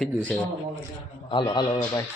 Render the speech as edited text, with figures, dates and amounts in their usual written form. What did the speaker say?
થઈ ગયું છે. હાલો હાલો હવે ભાઈ.